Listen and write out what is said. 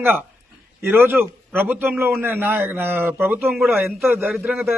ఈరోజు ప్రభుత్వంలో ఉన్న ప్రభుత్వం కూడా ఎంత దరిద్రంగా.